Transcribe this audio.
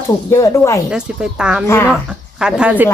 ถูกเยอะด้วย เดี๋ยวสิไปตามอยู่เนาะค่ะถ้าสิ